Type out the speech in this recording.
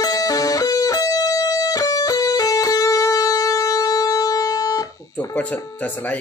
จบก็จะสไลด์